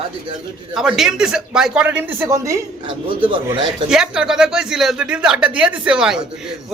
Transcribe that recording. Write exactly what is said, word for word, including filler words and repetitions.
আবার ডিম দিছে ভাই, কটা ডিম দিছে কোন দি? আমি বলতে পারবো না, একটা। একটার কথা কইছিলেন তো ডিম তো একটা দিয়ে দিছে ভাই। হয়তো দিয়ে দিছে।